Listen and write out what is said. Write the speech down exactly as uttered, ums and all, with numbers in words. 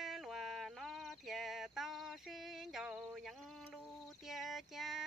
lúa nó thiệt tao xin dầu những lu tia cha.